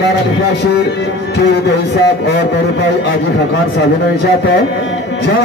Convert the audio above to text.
رانا لکھیا شعر چوہدری دوہی صاحب اور میرے بھائی حاجی خاقان صاحب نے چاہت ہے۔ جانا۔